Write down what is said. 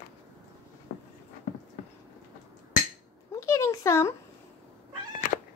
I'm getting some.